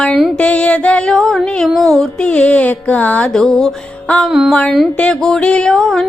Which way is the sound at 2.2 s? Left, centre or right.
Centre.